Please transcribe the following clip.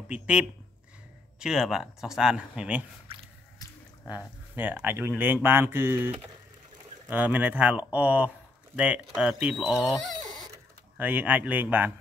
ពីទីបជឿបាទស្រស់ស្អាតឃើញទេនេះអាចរុញលេងបានគឺមានន័យថាល្អដែលទីបល្អហើយយើងអាចលេងបាន។